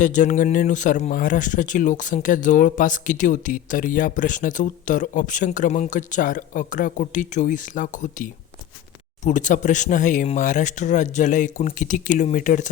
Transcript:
जनगणनेनुसार महाराष्ट्राची लोकसंख्या जवळपास किती होती? तर या प्रश्नाचं उत्तर ऑप्शन क्रमांक 4, 11 कोटी 24 लाख होती. पुढचा प्रश्न आहे, महाराष्ट्र राज्याला एकूण किती किलोमीटरचा